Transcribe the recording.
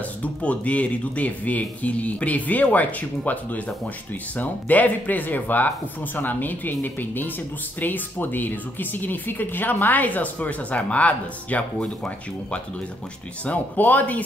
Do poder e do dever que lhe prevê o artigo 142 da Constituição, deve preservar o funcionamento e a independência dos três poderes, o que significa que jamais as Forças Armadas, de acordo com o artigo 142 da Constituição, podem